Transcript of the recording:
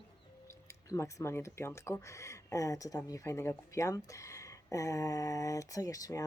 Maksymalnie do piątku. Co tam mi fajnego kupiłam. Co jeszcze miałam?